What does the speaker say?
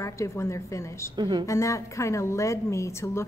When they're finished. And that kind of led me to look